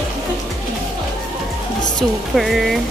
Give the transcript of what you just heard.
Super.